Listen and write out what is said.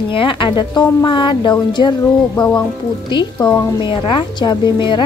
Ada tomat, daun jeruk, bawang putih, bawang merah, cabai merah,